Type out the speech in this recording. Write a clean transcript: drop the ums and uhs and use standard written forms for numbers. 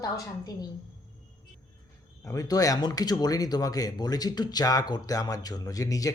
তাও শান্তি নেই। আমি তো এমন কিছু বলিনি তোমাকে, বলেছি একটু চা করতে আমার জন্য, যে নিজে।